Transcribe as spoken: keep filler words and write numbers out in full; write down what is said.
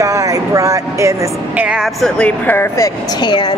Guy brought in this absolutely perfect tan.